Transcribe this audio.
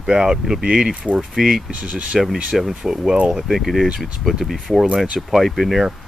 It'll be 84 feet. This is a 77-foot well, I think it is. But there'll be 4 lengths of pipe in there.